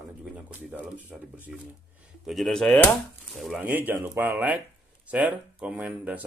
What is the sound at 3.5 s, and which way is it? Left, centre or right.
Speech, right.